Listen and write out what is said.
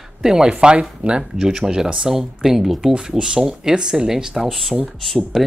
Tem Wi-Fi, né, de última geração, tem Bluetooth, o som excelente, tá? O som supremo.